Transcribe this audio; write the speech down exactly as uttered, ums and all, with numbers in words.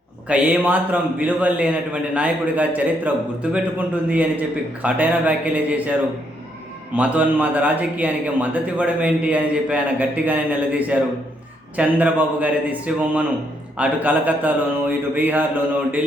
ఒక ఏమాత్రం విలువ లేనటువంటి నాయకుడిగా చరిత్ర గుర్తుపెట్టుకుంటుంది అని చెప్పి ఘాటైన వ్యాఖ్యలే చేశారు. మతోన్మాద రాజకీయానికి మద్దతు ఇవ్వడం ఏంటి అని చెప్పి ఆయన గట్టిగానే నిలదీశారు. చంద్రబాబు గారి దిష్టిబొమ్మను అటు కలకత్తాలోను, ఇటు బీహార్లోను, ఢిల్లీ.